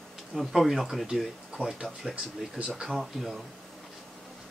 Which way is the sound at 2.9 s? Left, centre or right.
Centre.